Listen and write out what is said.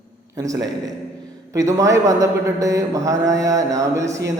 മനസ്സിലായില്ലേ? അപ്പോൾ ഇതുമായി ബന്ധപ്പെട്ടിട്ട് മഹാനായ നാബുൽസി എന്ന